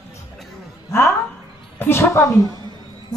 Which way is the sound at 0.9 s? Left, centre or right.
Left.